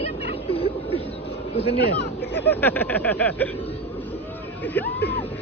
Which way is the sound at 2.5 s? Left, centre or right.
Centre.